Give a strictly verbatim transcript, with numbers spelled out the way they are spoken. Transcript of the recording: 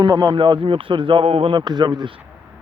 Olmamam lazım yoksa Rıza Baba bana kızabilir.